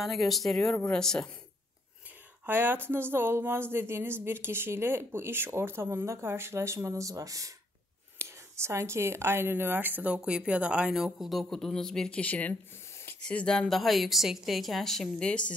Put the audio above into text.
Gösteriyor burası. Hayatınızda olmaz dediğiniz bir kişiyle bu iş ortamında karşılaşmanız var. Sanki aynı üniversitede okuyup ya da aynı okulda okuduğunuz bir kişinin sizden daha yüksekteyken şimdi size